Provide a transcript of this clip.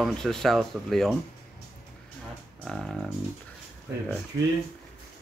Kilometers south of Lyon. And Après, il y a le biscuit.